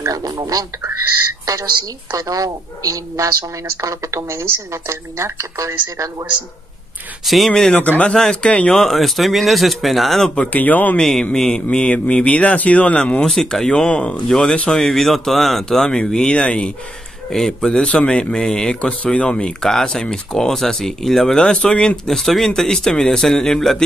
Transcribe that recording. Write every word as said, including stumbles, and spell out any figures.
En algún momento. Pero sí puedo, y más o menos por lo que tú me dices, determinar que puede ser algo así. Sí, mire, lo que pasa es que yo estoy bien desesperado porque yo, mi, mi, mi, mi vida ha sido la música. Yo, yo de eso he vivido toda, toda mi vida y eh, pues de eso me, me he construido mi casa y mis cosas y, y la verdad estoy bien, estoy bien triste, mire, en el